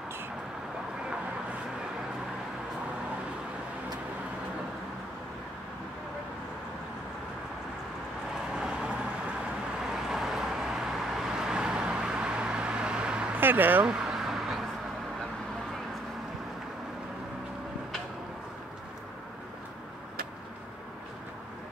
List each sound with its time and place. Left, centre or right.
8.5 s vehicle: centre
13.4 s speech: right
13.8 s a sound: centre